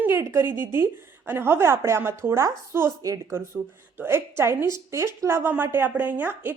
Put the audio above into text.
Add કરી દીધી અને હવે આપણે આમાં થોડા સોસ એડ કરશું. તો એક ચાઇનીઝ ટેસ્ટ લાવવા માટે આપણે અહીંયા એક